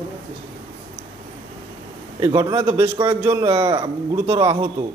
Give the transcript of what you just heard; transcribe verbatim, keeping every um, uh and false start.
এই ঘটনায় তো বেশ কয়েকজন আহ, গুরুতর আহত।